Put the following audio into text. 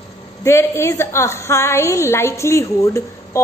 There is a high likelihood